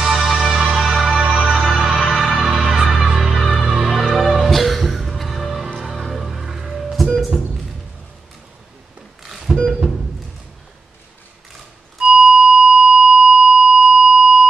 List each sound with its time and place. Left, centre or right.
0.0 s music: centre
1.2 s music: right; by 7.2 s centre
9.2 s organ: centre
9.7 s music: centre
12.0 s a sound: right